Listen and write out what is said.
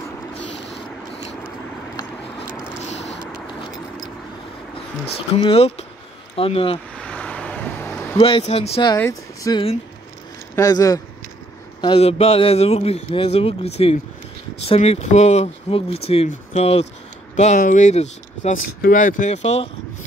It's coming up on the right hand side soon. There's a rugby team, semi-pro rugby team called Bar Raiders. That's who I play for.